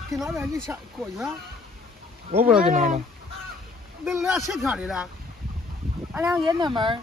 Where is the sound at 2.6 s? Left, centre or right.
Right.